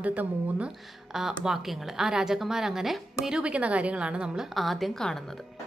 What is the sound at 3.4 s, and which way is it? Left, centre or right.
Speech, right.